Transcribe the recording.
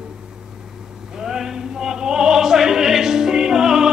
Bella cosa è destinata.